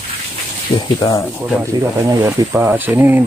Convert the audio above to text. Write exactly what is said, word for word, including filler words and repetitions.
Ya, kita informasi katanya ya pipa A C ini.